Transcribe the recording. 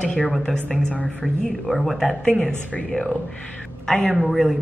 To hear what those things are for you, or what that thing is for you. I am really,